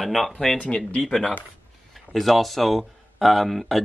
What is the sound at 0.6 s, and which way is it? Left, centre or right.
Speech, left.